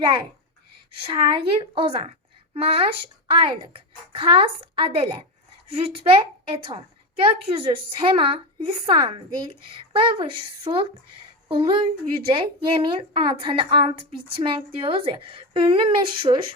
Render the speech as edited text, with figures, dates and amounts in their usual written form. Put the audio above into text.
Şair ozan, maaş aylık, kas adele, rütbe eton, gökyüzü sema, lisan dil, barış sulh, ulu yüce, yemin ant, hani ant biçmek diyoruz ya, ünlü meşhur.